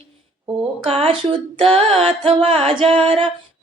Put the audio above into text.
हो का शुद्ध अथवा जारा.